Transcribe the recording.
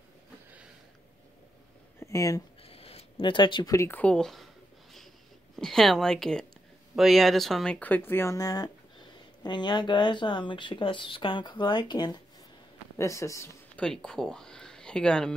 And that's actually pretty cool. Yeah, I like it. But yeah, I just want to make a quick video on that. And yeah, guys, make sure you guys subscribe and click like, and this is pretty cool. You gotta admit.